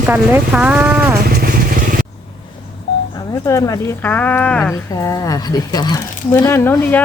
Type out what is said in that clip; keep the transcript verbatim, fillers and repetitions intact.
กันเลยค่ะ อ่าแม่เพิ่นสวัสดีค่ะ สวัสดีค่ะสวัสดีค่ะ มื้อนั้นน้องดิยา